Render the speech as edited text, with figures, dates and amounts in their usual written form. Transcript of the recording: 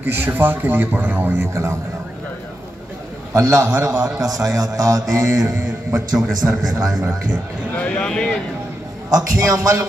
की शिफा के लिए पढ़ रहा हूँ ये कलाम। अल्लाह हर बाप का साया तादेर बच्चों के सर पे कायम रखे। अखियां मल।